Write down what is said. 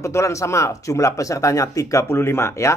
Kebetulan sama jumlah pesertanya 35 ya.